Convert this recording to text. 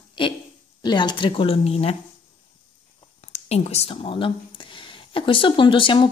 e le altre colonnine in questo modo. E a questo punto siamo